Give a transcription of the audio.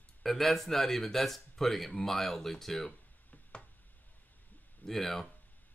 And that's not even, that's putting it mildly too. You know.